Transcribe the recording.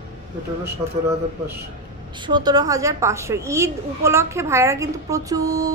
এটা হলো 17,500। 17,500। ঈদ উপলক্ষে ভাইয়ারা কিন্তু প্রচুর।